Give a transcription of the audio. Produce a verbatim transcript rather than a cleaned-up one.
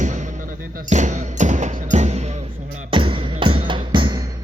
मानवंदना देत असताना काही क्षणात सोहळा आपण अनुभवणार आहोत.